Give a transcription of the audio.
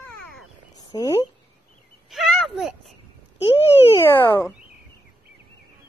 See? Have it. Ew.